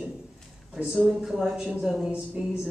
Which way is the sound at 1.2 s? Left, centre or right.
Centre.